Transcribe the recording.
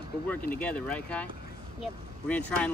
We're working together, right, Kai? Yep. We're gonna try and